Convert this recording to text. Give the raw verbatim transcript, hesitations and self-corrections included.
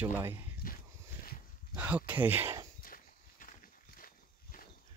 July. Okay.